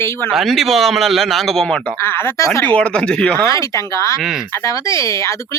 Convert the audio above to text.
தெய்வம். வண்டி போகாமலாம் இல்ல, நாங்க போக மாட்டோம். வண்டி ஓடத்தான் செய்யும். ஆடி தங்கம். அதாவது அதுக்குள்ள.